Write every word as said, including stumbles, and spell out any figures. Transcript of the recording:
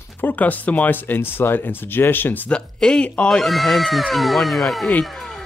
For customized insight and suggestions. The A I enhancements in One U I eight